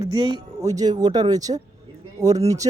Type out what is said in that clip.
দিয়েই ওই যে ওটা রয়েছে ওর নিচে।